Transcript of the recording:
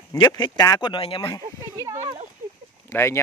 Nhấp hết cha quân rồi anh em ơi. Đây anh em.